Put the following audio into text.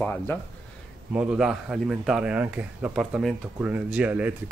Falda, in modo da alimentare anche l'appartamento con l'energia elettrica.